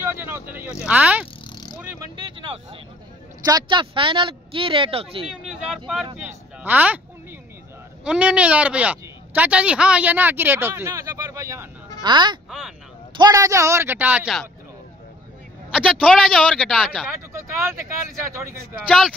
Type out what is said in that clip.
हाँ। पूरी मंडी च ना। चाचा, फाइनल की रेट होसी? 19,000 पर पीस। हाँ, 19-19,000। 19-19,000 रुपया। चाचा जी, हाँ या ना की रेट होसी? ना जबर भाई, हाँ ना। हाँ। हाँ ना। थोड़ा जा और घटा चा। अच्छा, थोड़ा जा और घटा चा। काल ते काल चा थोड़ी। चल।